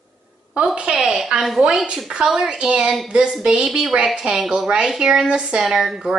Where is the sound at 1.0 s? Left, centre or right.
Centre.